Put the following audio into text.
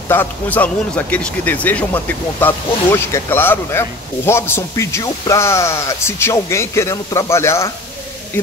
Contato com os alunos, aqueles que desejam manter contato conosco, é claro, né? O Robson pediu para se tinha alguém querendo trabalhar.